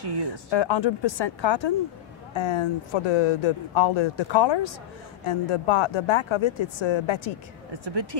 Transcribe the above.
You used? 100% cotton, and for all the colors, and the back of it, it's a batik. It's a batik.